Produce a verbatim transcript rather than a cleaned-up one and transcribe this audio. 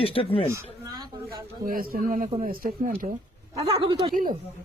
Statement. Western মানে কোনো statement kilo.